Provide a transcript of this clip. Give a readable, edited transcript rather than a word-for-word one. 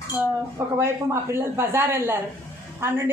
ఒకవైపు మా పిల్లలు బజార్ వెళ్ళారు, ఆ నుండి.